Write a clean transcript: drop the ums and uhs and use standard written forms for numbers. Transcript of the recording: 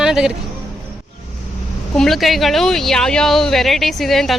దగ్గరికి. ಕುಂಬಳಕಾಯಿಗಳು ಯಾವ್ಯಾವ ವೆರೈಟೀಸ್ ಇದೆ ಅಂತ.